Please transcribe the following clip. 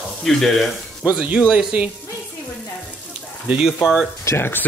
You did it. Was it you, Lacey? Lacey would never do that. Did you fart? Jackson.